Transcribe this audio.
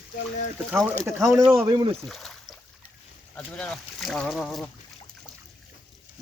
এটা খাওয়ানোর অভাবে মনে হচ্ছে। আর তুমি জানো।